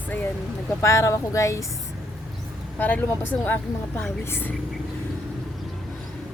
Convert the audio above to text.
Ayan, nagpaparaw ako, guys. Para lumabas yung aking mga pawis.